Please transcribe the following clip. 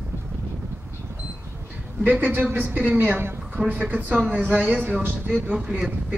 Бег идет без перемен. Квалификационный заезд для лошадей 2 лет.